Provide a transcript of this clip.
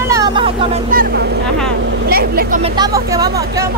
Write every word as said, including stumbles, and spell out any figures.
Le vamos a comentar, ¿no? Ajá. Les, les comentamos que vamos, que vamos.